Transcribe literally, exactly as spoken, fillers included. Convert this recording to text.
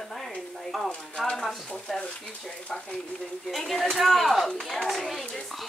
Learn. Like, Oh my how am I supposed to have a future if I can't even get And get a job? Right.